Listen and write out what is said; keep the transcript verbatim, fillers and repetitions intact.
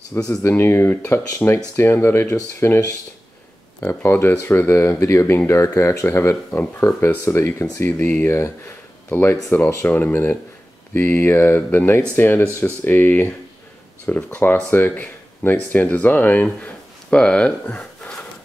So this is the new touch nightstand that I just finished. I apologize for the video being dark. I actually have it on purpose so that you can see the, uh, the lights that I'll show in a minute. The, uh, the nightstand is just a sort of classic nightstand design, but